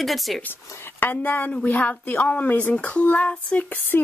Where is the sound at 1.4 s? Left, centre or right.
Left.